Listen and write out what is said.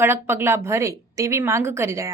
કડક પગલાં ભરે તેવી માંગ કરી રહ્યા.